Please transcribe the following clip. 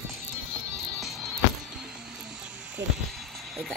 Okay,